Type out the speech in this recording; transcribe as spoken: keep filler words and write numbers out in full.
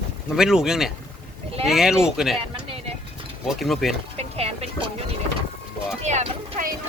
มันเป็นลูกยังเนี่ย ยังไงลูกกันเนี่ย แขนมันเนี่ย บ่กินมาเป็น เป็นแขนเป็นขนอยู่นี่เลย บ่ เนี่ยมันไข่